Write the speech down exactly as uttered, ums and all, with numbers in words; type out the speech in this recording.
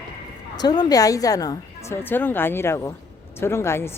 저런 배 아니잖아. 저, 저런 거 아니라고. 저런 거 아니지.